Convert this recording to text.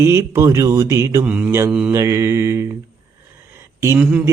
പൊരുതിടും ഞങ്ങൾ. ഇന്ത്യ.